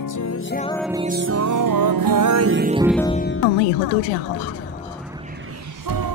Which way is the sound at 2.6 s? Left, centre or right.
Centre.